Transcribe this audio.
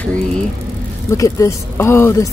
Tree. Look at this. Oh, this.